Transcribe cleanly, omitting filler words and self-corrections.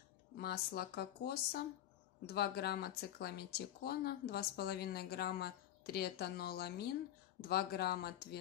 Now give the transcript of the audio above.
Масло кокоса, 2 грамма циклометикона, 2,5 грамма триэтаноламин, 2 грамма